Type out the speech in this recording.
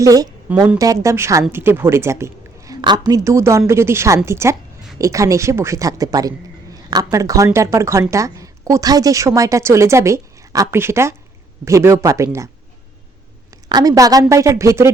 এলে মনটা একদম শান্তিতে ভরে যাবে। আপনি দুদণ্ড যদি শান্তি চান, এখানে এসে বসে থাকতে পারেন। আপনার ঘন্টার পর ঘন্টা কোথায় যে সময়টা চলে যাবে আপনি সেটা ভেবেও পাবেন না। আমি বাগান বাড়িটার ভেতরে।